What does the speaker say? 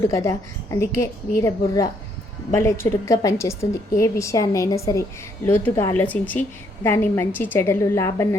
కదా, అందుకే వీర బుర్ర భలే చురుగ్గా పనిచేస్తుంది. ఏ విషయాన్నైనా సరే లోతుగా ఆలోచించి దాని మంచి చెడ్డలు, లాభ.